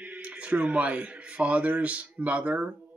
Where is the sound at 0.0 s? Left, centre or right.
Right.